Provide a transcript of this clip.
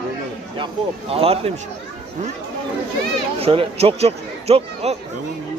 Yakup. Farklıymış. Hı? Şöyle çok çok çok. Oh.